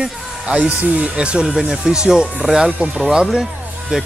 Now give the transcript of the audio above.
Ahí sí es el beneficio real comprobable.